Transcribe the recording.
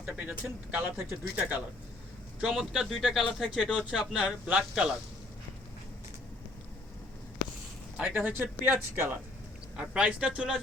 পেয়ে যাচ্ছেন। কালার থাকছে দুইটা কালার, চমৎকার দুইটা কালার থাকছে। এটা হচ্ছে আপনার ব্ল্যাক কালার, আরেকটা থাকছে পেঁয়াজ কালার। আর প্রাইসটা চলে আসবে।